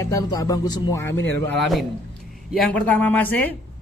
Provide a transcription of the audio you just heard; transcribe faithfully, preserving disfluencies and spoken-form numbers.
Untuk abangku semua, amin ya rabbal alamin. Yang pertama Mas.